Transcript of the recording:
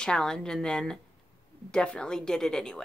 Challenge and then definitely did it anyway.